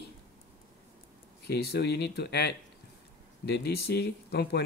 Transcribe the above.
Okay, so you need to add the DC component.